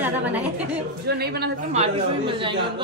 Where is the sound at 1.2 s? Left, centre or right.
Right.